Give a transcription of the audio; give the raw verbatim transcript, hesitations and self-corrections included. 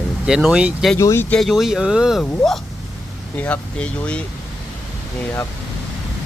เจนุ้ยเจยุ้ยเจยุ้ยเออวะ นี่ครับเจยุ้ย นี่ครับ